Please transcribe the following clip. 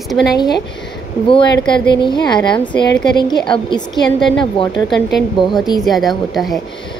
बनाई है वो ऐड कर देनी है, आराम से ऐड करेंगे। अब इसके अंदर ना वाटर कंटेंट बहुत ही ज़्यादा होता है।